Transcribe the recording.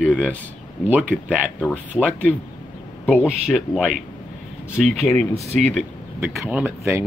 Do this. Look at that, the reflective bullshit light. So you can't even see the comet thing.